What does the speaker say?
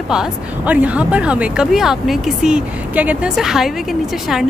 पास, और यहाँ पर हमें कभी आपने किसी क्या कहते हैं उसे हाईवे के नीचे।